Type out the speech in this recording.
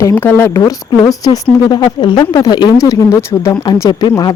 Time కల్లా doors close చేస్తుంది కదా, వెళ్దాం పద, ఏం జరిగిందో చూద్దాం అని చెప్పి.